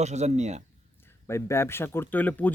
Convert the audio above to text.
10,000 নিয়ে। ভাই, ব্যবসা করতে হলে পুঁজি।